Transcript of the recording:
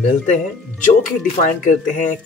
मिलते हैं जो कि डिफाइन करते हैं।